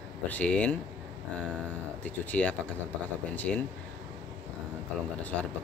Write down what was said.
Bersihin, dicuci ya pakai solar bensin. Kalau nggak ada solar.